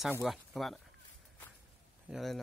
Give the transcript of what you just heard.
Sang vườn các bạn ạ. Đây là.